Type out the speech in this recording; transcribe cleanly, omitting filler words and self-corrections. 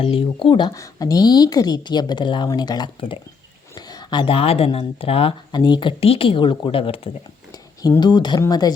ಅಲ್ಲಿಯೂ ಕೂಡ ಅನೇಕ ರೀತಿಯ ಬದಲಾವಣೆಗಳಾಗ್ತದೆ. ಅದಾದ ನಂತರ ಅನೇಕ ಟೀಕೆಗಳು ಕೂಡ ಬರ್ತದೆ. ಹಿಂದೂ ಧರ್ಮದ.